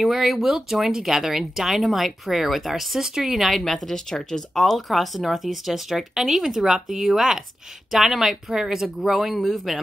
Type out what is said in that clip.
January, we'll join together in dynamite prayer with our sister United Methodist churches all across the Northeast District and even throughout the U.S. Dynamite Prayer is a growing movement.